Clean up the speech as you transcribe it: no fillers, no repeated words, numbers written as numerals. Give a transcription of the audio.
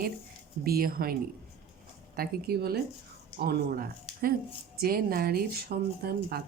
বিয়ে হয়নি তাকে কি বলে? অনোড়া। হ্যাঁ, যে নারীর সন্তান।